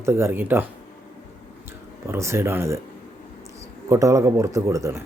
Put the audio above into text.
പുറത്തേക്ക് ഇറങ്ങിട്ടോ. പുറം സൈഡാണിത്. കൊട്ടകളൊക്കെ പുറത്ത് കൊടുത്താണ്.